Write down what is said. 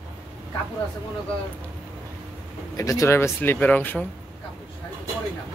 কাপড় আছে মনে কর। এটা চলে আসবে স্লিপের অংশ। কাপড় শাড়ি তো পরেই না।